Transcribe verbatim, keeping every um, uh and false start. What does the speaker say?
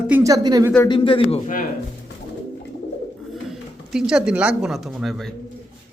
তিন চার দিনের ভিতরে ডিম দিয়ে দিব। হ্যাঁ। তিন চার দিন লাগবো না তো মনে হয় ভাই।